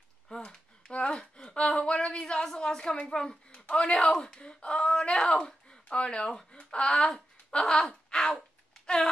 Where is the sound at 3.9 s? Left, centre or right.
Centre.